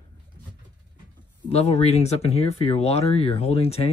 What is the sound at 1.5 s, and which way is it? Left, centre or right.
Speech, left.